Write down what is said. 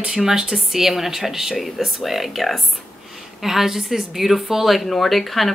Too much to see. I'm gonna try to show you this way, I guess. It has just this beautiful like Nordic kind of